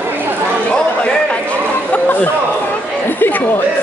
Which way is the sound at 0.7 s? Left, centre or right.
Left.